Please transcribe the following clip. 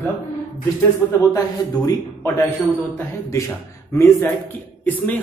मतलब डिस्टेंस मतलब होता है दूरी और डायरेक्शन मतलब होता है दिशा। मींस that कि इसमें।